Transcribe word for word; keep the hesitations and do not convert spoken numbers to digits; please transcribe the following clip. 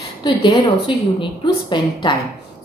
तो there also you need to spend time.